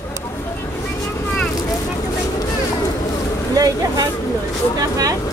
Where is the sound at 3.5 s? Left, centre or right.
Right.